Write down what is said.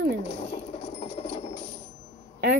Humanly.